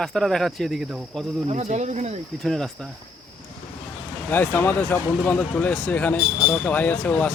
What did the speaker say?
রাস্তাটা দেখাচ্ছি এদিকে দেখো কত দূর নিচে, পিছনের রাস্তা। গাইস আমাদের সব বন্ধু বান্ধব চলে এসেছে এখানে, আরও একটা ভাই আছে, ও।